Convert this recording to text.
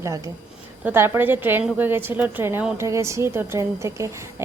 লাগে। তো তারপরে যে ট্রেন ঢুকে গেছিলো, ট্রেনেও উঠে গেছি। তো ট্রেন থেকে।